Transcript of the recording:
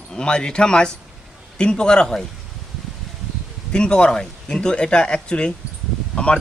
রিঠা মাছ তিন প্রকার হয়, তিন প্রকার হয়, কিন্তু এটা অ্যাকচুয়ালি আমার।